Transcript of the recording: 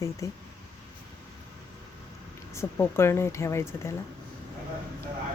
इथे. असं पोकळ नाही ठेवायचं त्याला.